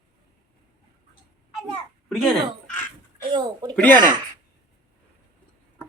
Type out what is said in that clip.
പിടിക്കാനേ. അയ്യോ. പിടിയാനേ.